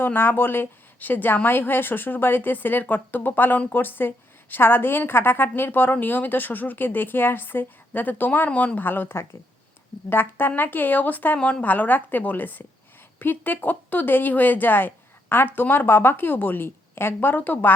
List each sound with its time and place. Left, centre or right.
0.0 s a woman's voice: left
11.3 s a woman's voice: centre
11.6 s a woman's voice: left